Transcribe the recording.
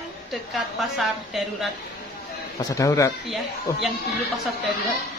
Dekat pasar darurat. Pasar darurat? Iya, yang dulu pasar darurat.